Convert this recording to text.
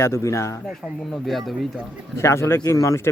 বেয়াদবি না? এটা সম্পূর্ণ বেয়াদবি তো। সে আসলে কি মানুষটা।